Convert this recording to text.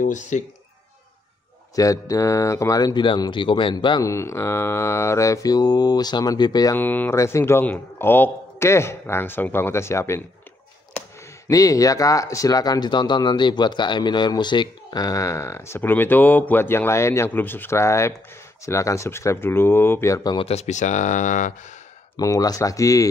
Music. Jadi kemarin bilang di komen, Bang, review Saman BP yang racing dong. Oke, langsung Bang Otes siapin. Nih ya Kak, silakan ditonton nanti buat Kak Eminoir Musik. Nah, sebelum itu buat yang lain yang belum subscribe, silakan subscribe dulu biar Bang Otes bisa mengulas lagi.